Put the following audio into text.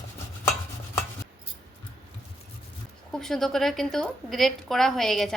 খুব সুন্দর করে কিন্তু গ্রেট করা হয়ে গেছে।